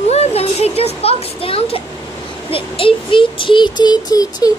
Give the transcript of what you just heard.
We're gonna take this box down to the AVTTT.